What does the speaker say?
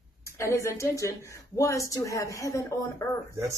And his intention was to have heaven on earth.